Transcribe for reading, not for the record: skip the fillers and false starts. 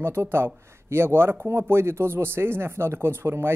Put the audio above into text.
Total. E agora, com o apoio de todos vocês, né, afinal de contas foram mais